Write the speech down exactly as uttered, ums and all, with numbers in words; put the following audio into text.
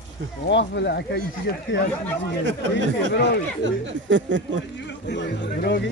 Voh bilan aka ichiga tiqyapsiz ichiga. Birov. Birovga.